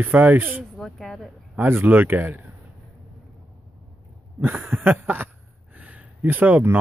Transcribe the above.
Face. I just look at it. I just look at it. You're so obnoxious.